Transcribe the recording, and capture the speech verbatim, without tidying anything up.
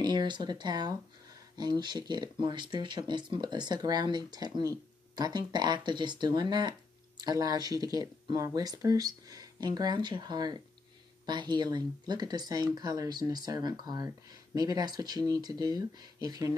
Ears with a towel, and you should get more spiritual. It's, it's a grounding technique. I think the act of just doing that allows you to get more whispers and ground your heart by healing. Look at the same colors in the Servant card. Maybe that's what you need to do if you're